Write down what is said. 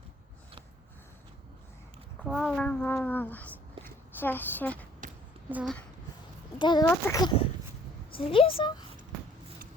Клала. Ще, ще. Да. Дерево таке залізо.